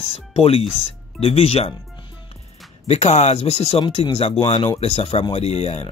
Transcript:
Police Division. Because we see some things are going out there from what they are.